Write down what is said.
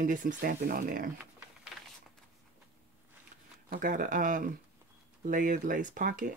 And did some stamping on there. I've got a layered lace pocket.